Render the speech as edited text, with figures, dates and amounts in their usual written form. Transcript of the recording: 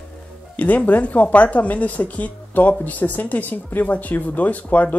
E lembrando que um apartamento desse aqui, top, de 65 privativo, 2 quartos,